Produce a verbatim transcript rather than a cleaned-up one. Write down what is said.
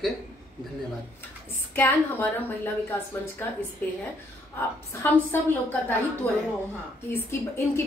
धन्यवाद। स्कैन हमारा महिला विकास मंच का इस पे है। आप हम सब लोग का दायित्व है हाँ। कि इसकी इनकी।